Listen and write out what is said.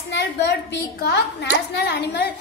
National bird peacock, national animal.